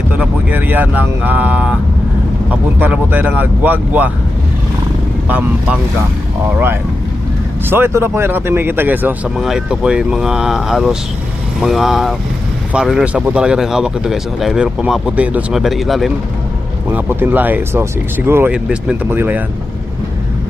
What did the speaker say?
Ito na po area ng papunta na po tayo ng Guagua, Pampanga. Alright. So ito na po yung ating makikita, guys. Oh, sa mga ito po yung mga halos mga foreigners na po talaga naghawak ito, guys. Oh. Dahil meron po mga puti doon sa may ilalim, mga puting lahi. So siguro investment na po nila yan.